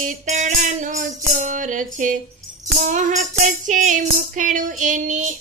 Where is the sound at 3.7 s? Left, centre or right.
Right.